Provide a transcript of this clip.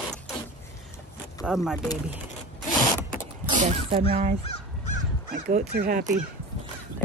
Love my baby. Best sunrise. My goats are happy.